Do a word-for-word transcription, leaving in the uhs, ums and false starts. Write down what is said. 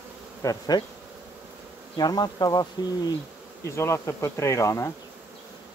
Perfect. Iar matca va fi izolată pe trei rame.